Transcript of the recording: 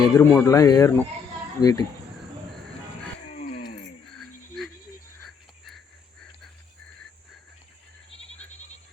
எதிர்மோடெலாம் ஏறணும் வீட்டுக்கு.